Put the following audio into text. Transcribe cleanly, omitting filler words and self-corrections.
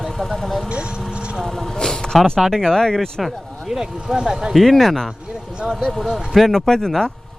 ఆడ స్టార్టింగ్ కదా ఎగిరించిన. ఈయనేనా? ఇప్పుడే నొప్పి అవుతుందా?